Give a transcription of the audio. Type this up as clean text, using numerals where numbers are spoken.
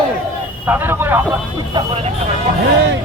তাদের উপরে হামলা চিন্তা করে দেখতে পারে।